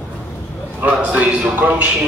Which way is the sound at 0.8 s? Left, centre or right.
Centre.